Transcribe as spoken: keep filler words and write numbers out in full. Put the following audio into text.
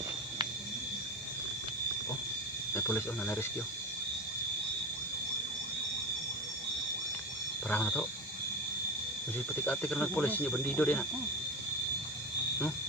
Oh, may pulis oh, na-rescue. Parang na to. Kasi patik-atik na nagpulis niya, bandido din na. No?